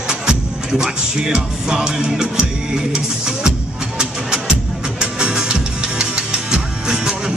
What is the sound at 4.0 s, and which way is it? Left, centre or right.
Music, centre.